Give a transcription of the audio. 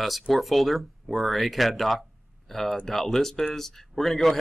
Support folder where our acad doc .lisp is. We're going to go ahead